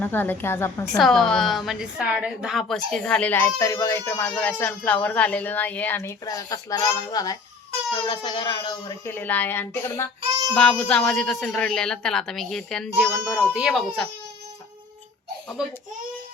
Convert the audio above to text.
आलं की आज आपण म्हणजे 10:30 35 झालेला आहे, तरी बघा इकडे माझं काय सनफ्लावर झालेलं नाहीये आणि इकडं कसला राडा झालाय, एवढा सगळा राडा वगैरे केलेला आहे. आणि तिकडं ना बाबूचा आवाज येत असेल रडलेला, त्याला आता मी घेते आणि जेवण भरवते. ये बाबू, चाल. बाबू.